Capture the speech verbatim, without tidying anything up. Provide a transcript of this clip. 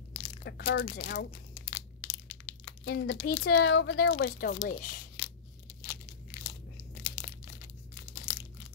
The cards out. And the pizza over there was delish.